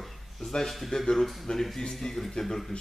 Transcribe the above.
Значит, тебя берут на Олимпийские игры, тебя берут на